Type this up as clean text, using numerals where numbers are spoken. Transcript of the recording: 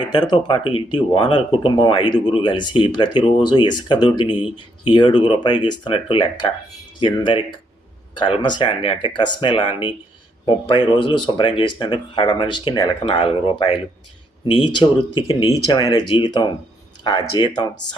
ఇద్దరితో పాటు ఇంటి ఓనర్ కుటుంబం 5గురు కలిసి ప్రతిరోజు ఇసుక దొడ్డిని 7 ఉపయోగిస్తున్నట్టు లెక్క. ఇందరి కల్మశాన్ని అంటే కస్మెలాన్ని 30 రోజులు శుభ్రం చేసినందుకు ఆడ మనిషికి నెలకు 4 రూపాయలు. నీచ వృత్తికి నీచమైన జీవితం. ఆ జీతం.